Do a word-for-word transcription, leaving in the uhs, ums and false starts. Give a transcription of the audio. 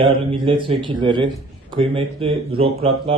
Değerli milletvekilleri, kıymetli bürokratlar.